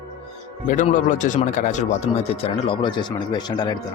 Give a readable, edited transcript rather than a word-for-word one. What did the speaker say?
Bedroom లోపల వచ్చేసి మనకి అటాచ్డ్ బాత్రూమ్ అయితే ఇచ్చారండి. లోపల వచ్చేసి మనకి వెస్టర్న్ టాయిలెట్.